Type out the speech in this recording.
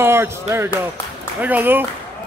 Arch. There you go. There you go, Lou.